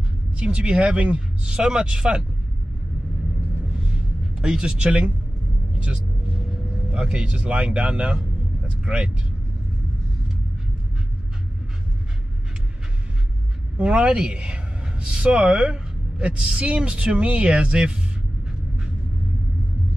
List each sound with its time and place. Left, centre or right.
0.3 s speech: right
4.4 s speech: centre
4.6 s speech: right
13.7 s a man's voice: right